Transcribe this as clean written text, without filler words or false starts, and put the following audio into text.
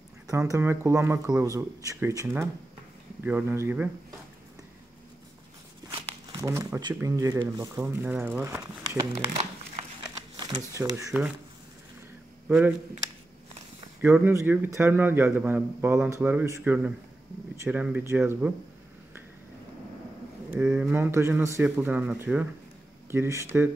Tanıtım ve kullanma kılavuzu çıkıyor içinden. Gördüğünüz gibi. Bunu açıp inceleyelim bakalım neler var içerisinde, nasıl çalışıyor. Böyle gördüğünüz gibi bir terminal geldi bana. Bağlantılar ve üst görünüm içeren bir cihaz bu. Montajı nasıl yapıldığını anlatıyor. Girişte.